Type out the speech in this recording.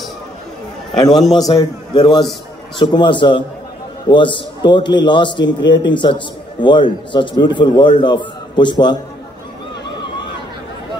And one more side, there was Sukumar sir, who was totally lost in creating such world, such beautiful world of Pushpa.